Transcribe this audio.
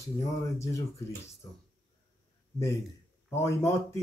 Signore Gesù Cristo. Bene, poi Motti.